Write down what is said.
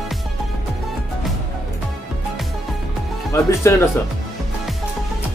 আর 20 second আছে।